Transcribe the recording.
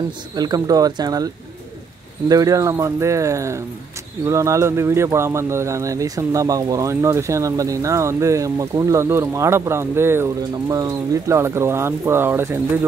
Friends, welcome to our channel. இந்த வீடியோவில் நம்ம வந்து இவ்வளோ நாள் வந்து வீடியோ போடாமல் இருந்ததுக்கான ரீசன் தான் பார்க்க போகிறோம். இன்னொரு விஷயம் என்னென்னு பார்த்தீங்கன்னா வந்து நம்ம கூண்டில் வந்து ஒரு மாடப்புறா வந்து ஒரு நம்ம வீட்டில் வளர்க்குற ஒரு ஆண் புறாவோட சேர்ந்து.